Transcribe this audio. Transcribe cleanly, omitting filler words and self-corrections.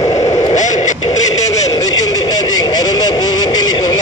1637, resume discharging. I don't know if we will finish or not.